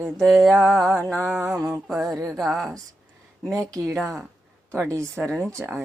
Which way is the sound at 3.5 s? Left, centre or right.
Right.